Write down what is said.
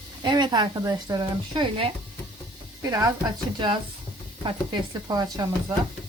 Evet arkadaşlarım, şöyle biraz açacağız patatesli poğaçamızı.